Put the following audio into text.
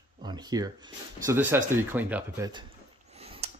On here. So this has to be cleaned up a bit.